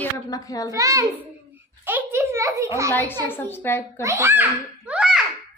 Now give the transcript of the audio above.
और अपना ख्याल रखिए और like share subscribe करते रहिए।